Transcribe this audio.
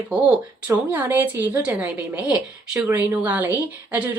ဖို့ drone ရာနဲ့ချီလွှတ်တင်နိုင်ပေမဲ့ယူကရိန်းတို့ကလည်းအတူ